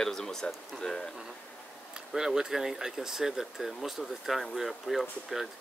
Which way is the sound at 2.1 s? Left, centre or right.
Centre.